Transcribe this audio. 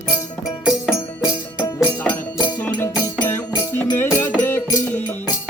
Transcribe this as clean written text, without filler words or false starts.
ও তার পিছন দিকে উকি মেরে দেখি।